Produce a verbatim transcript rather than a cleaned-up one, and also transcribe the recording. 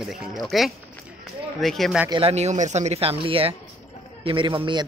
देखेंगे। ओके, तो देखिए मैं अकेला नहीं हूँ, मेरे साथ मेरी फैमिली है, ये मेरी मम्मी है।